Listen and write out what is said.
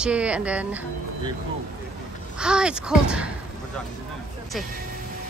And then, it's cold. See.